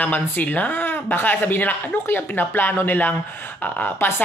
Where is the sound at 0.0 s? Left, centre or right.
Left.